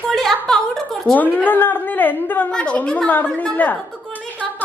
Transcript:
ഒന്നും നടന്നില്ല. എന്ത് വന്നു? ഒന്നും നടന്നില്ല.